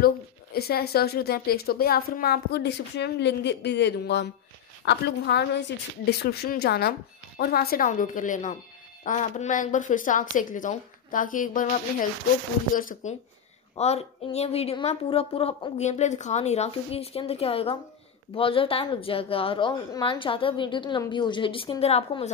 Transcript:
लोग इसे सर्च करते हैं प्ले स्टोर पर, या फिर मैं आपको डिस्क्रिप्शन में लिंक भी दे दूँगा, आप लोग वहाँ में डिस्क्रिप्शन में जाना और वहाँ से डाउनलोड कर लेना। यहाँ पर मैं एक बार फिर से आग सेक लेता हूँ ताकि एक बार मैं अपनी हेल्थ को पूरी कर सकूँ। और ये वीडियो मैं पूरा पूरा आपको गेम प्ले दिखा नहीं रहा क्योंकि इसके अंदर क्या आएगा, बहुत ज़्यादा टाइम लग जाएगा और मैं चाहता हूँ वीडियो इतनी लंबी हो जाए जिसके अंदर आपको मज़ा।